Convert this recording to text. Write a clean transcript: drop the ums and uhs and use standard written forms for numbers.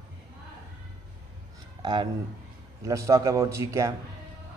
And let's talk about Gcam.